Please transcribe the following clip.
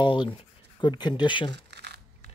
All in good condition.